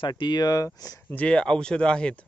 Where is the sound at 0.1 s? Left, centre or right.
Left.